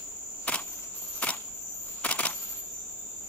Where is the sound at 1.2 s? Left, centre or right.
Left.